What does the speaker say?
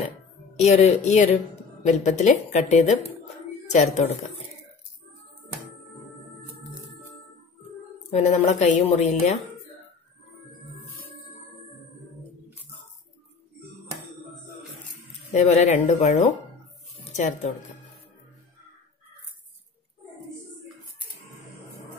ഈ ഒരു വലുപ്പത്തിൽ കട്ട് ചെയ്ത് ചേർത്ത് കൊടുക്കാം. പിന്നെ നമ്മളെ കൈ മുറിയില്ല. ഇതേപോലെ രണ്ട് പഴവും ചേർത്ത് കൊടുക്കാം.